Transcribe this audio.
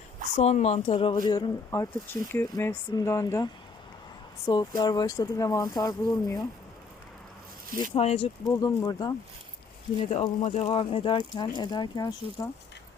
Son mantar avı diyorum artık çünkü mevsim döndü. Soğuklar başladı ve mantar bulunmuyor. Bir tanecik buldum burada. Yine de avıma devam ederken şurada.